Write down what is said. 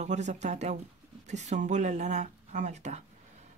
الغرزة بتاعتي أو في السنبلة اللي أنا عملتها.